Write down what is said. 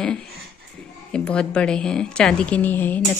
ये बहुत बड़े हैं, चांदी के नहीं है ये।